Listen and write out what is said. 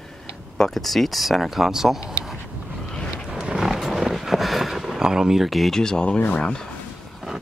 Bucket seats, center console. Auto meter gauges all the way around.